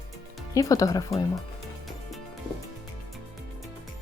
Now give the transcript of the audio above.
І фотографуємо.